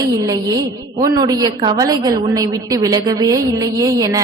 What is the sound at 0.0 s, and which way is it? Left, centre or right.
A woman's voice, centre.